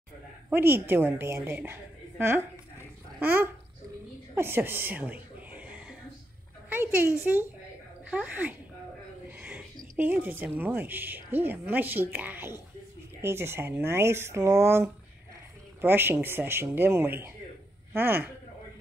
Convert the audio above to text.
What are you doing, Bandit? Huh? Huh? What's so silly? Hi, Daisy. Hi. Bandit's a mush. He's a mushy guy. He just had a nice long brushing session, didn't we? Huh?